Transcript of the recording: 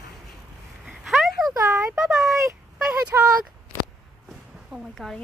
Hi, little guy. Bye-bye. Bye, hedgehog. Oh my god.